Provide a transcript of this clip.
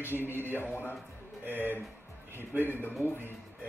Media owner, and he played in the movie.